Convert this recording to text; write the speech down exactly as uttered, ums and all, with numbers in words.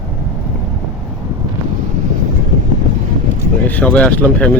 সবাই আসলাম ফ্যামিলি।